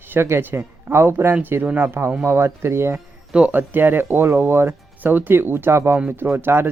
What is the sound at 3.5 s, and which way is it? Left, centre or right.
Speech, right.